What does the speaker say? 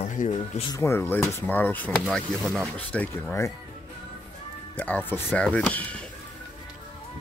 Here, this is one of the latest models from Nike, if I'm not mistaken, right? The Alpha Savage.